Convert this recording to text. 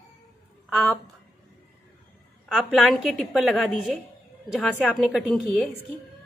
आप प्लांट के टिप पर लगा दीजिए जहाँ से आपने कटिंग की है इसकी।